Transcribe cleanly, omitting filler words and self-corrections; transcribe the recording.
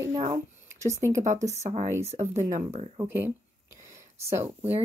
Now, just think about the size of the number, okay? So we're